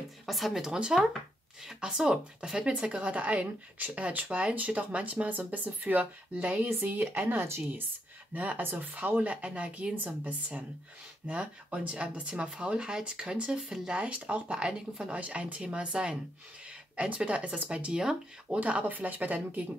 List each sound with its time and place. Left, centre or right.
0.3 s speech: centre; by 9.3 s right
9.6 s speech: right
9.9 s speech: right
11.2 s speech: right